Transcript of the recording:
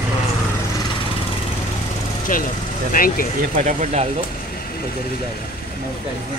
चलो, thank you. ये फटाफट डाल दो तो जल्दी जाएगा।